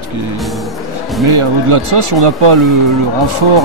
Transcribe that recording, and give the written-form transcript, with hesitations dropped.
Mais au-delà de ça, si on n'a pas le renfort